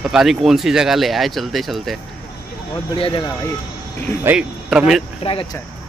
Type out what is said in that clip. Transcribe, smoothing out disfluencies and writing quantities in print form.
पता नहीं कौन सी जगह ले आए चलते चलते। बहुत बढ़िया जगह भाई। भाई ट्रैक अच्छा है।